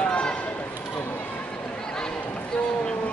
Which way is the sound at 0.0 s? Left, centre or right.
Left.